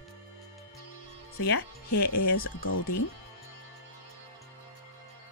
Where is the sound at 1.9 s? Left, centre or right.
Left.